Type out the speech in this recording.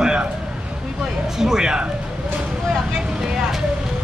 来啦，几尾？四尾啦。几尾啊？加一个啊。